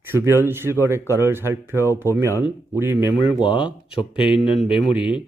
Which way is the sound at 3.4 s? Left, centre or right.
Left.